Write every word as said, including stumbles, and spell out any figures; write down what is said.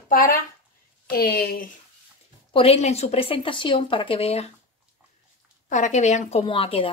Para eh, ponerla en su presentación para que vea, para que vean cómo ha quedado.